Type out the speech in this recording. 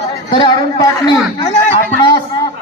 तरी अरुण पाटणी आपणास.